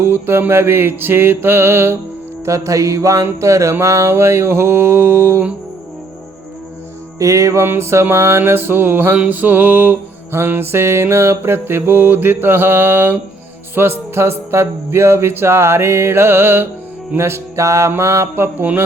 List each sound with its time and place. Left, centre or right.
0.1 s mantra: right
2.4 s music: right
3.4 s mantra: right
4.1 s mantra: right
7.2 s music: right
7.7 s music: right
8.1 s mantra: right
9.3 s music: right
10.3 s mantra: right
13.7 s music: right
18.6 s music: right